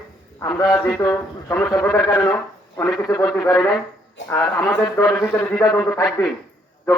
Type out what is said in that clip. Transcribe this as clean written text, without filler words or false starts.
আমরা যেহেতু সময় স্বল্পতার কারণে অনেক কিছু বলতে পারি নাই, আর আমাদের দলের ভিতরে দ্বিধাদ্বন্দ্ব থাকবেই।